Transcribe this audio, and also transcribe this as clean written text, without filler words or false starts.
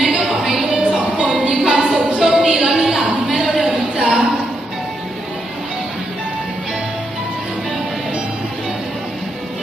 ม่ก็ขอให้ลูกสองคนมีความสุขโชคดีและมีหลานให้แม่เร็วๆนะจ๊ะ